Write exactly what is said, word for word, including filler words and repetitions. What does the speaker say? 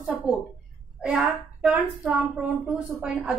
Support या turns from prone to supine.